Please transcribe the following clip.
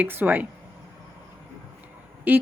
XY.